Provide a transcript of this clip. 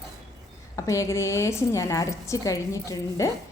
അപ്പോൾ ഏകദേശം ഞാൻ അരച്ച് കഴിഞ്ഞിട്ടുണ്ട്.